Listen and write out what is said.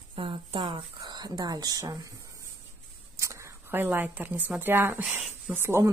Так, дальше. Хайлайтер, несмотря на сломанную.